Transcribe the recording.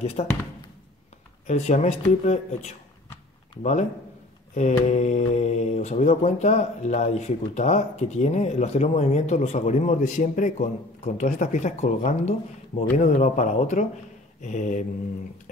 Aquí está el siamés triple hecho, ¿vale? Os habéis dado cuenta la dificultad que tiene el hacer los movimientos, los algoritmos de siempre, con todas estas piezas colgando, moviendo de un lado para otro.